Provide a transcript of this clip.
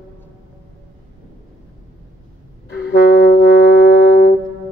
(no speech)